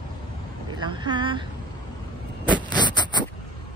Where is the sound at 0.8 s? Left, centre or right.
Centre.